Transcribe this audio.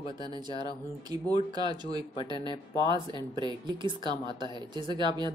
बताने जा रहा हूँ कीबोर्ड का जो एक बटन है pause and break, ये किस काम आता है। जैसे कि आप यहाँ